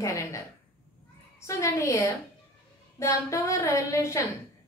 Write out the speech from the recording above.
Calendar. So that here the October Revolution.